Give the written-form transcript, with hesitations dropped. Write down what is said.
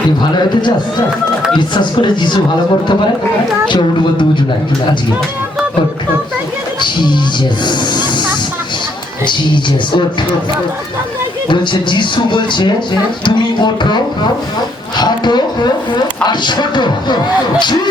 তুই ভালো হতে চাস? বিশ্বাস করে যিশু ভালো করতে পারে। কেউ উঠবো দুজনায় আজকে। ওঠ। জিজাস, জিজাস, ওঠ। বলছে, যিশু বলছে, তুমি ওঠো, হাঁটো আর ছোটো।